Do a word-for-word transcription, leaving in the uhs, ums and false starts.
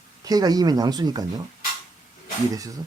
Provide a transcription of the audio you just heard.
K가 이면 양수니까요. 이해되셔서?